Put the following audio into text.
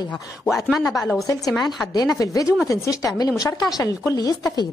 وأتمنى بقى لو وصلتي معايا لحد هنا في الفيديو ما تنسيش تعملي مشاركة عشان الكل يستفيد.